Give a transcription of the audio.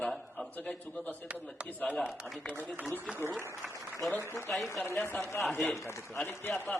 आमचं काही चुकत असेल तर नक्की सांगा, आम्ही त्यामध्ये दुरुस्ती करू. परंतु काही करण्यासारखं आहे आणि ते आता.